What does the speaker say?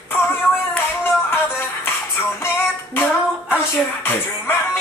No usher. Hey.